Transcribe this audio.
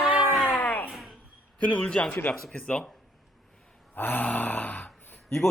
그는 울지 않기로 약속했어. 아, 이거.